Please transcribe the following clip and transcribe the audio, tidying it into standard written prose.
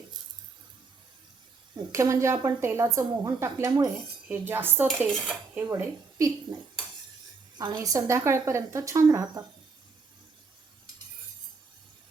मुख्य म्हणजे आपण तेलाचं मोहन टाकल्यामुळे हे जास्त तेल हे वडे पीत नाही आणि संध्याकाळपर्यंत छान राहतात.